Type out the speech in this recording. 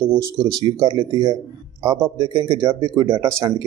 तो वो उसको रिसीव कर लेती है। अब आप देखें कि जब भी कोई डाटा सेंड किया।